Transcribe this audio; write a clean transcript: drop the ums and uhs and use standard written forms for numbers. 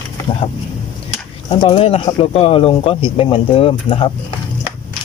นะครับ ขั้นตอนแรกนะครับเราก็ลงก้อนหินไปเหมือนเดิมนะครับ